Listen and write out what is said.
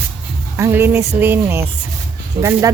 Ang linis-linis. Ganda.